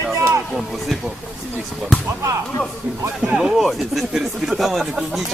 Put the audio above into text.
Посипав, і ліг спати. Головою. Спиртоване клубничне.